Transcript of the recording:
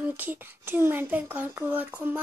คิดถึงมันเป็นความกลัวคม